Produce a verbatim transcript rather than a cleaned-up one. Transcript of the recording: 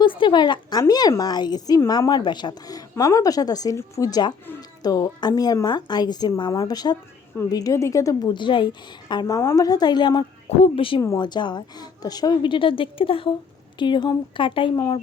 বুঝতে পারলা আমি আর মা আই গেছি মামার বাসাত। মামার বাসাত আছিল পূজা, তো আমি আর মা আই গেছি মামার বাসাত। ভিডিও দিকে তো বুঝরাই, আর মামার বাসাত আইলে আমার খুব বেশি মজা হয়। তো সবাই ভিডিওটা দেখতে থাকো কীরকম কাটাই মামার।